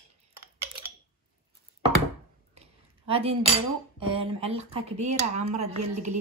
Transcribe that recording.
غادي نديرو المعلقة كبيرة عامرة ديال.